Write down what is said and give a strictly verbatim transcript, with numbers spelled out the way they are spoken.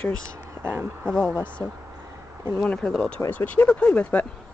Um, of all of us, so, and one of her little toys, which she never played with, but.